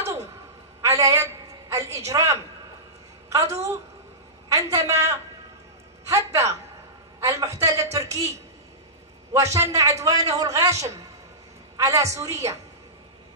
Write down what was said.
قضوا على يد الإجرام، قضوا عندما هب المحتل التركي وشن عدوانه الغاشم على سوريا.